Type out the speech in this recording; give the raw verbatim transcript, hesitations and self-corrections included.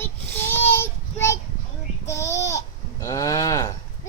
อ่า